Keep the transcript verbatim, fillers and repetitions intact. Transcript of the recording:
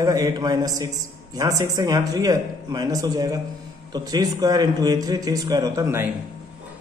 Eight minus six, यहाँ six है यहाँ थ्री है, माइनस हो जाएगा, तो three square into a three, three square होता है नाइन।